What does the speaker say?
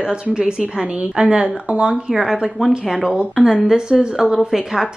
That's from JCPenney. And then along here, I have like one candle. And then this is a little fake cactus.